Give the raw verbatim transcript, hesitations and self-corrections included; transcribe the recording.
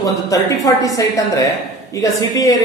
ಒಂದು thirty forty site ಅಂದ್ರೆ ಈಗ ಸಿಟಿ.